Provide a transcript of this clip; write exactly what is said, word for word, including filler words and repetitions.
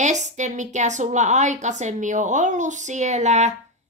Este, mikä sulla aikaisemmin on ollut siellä.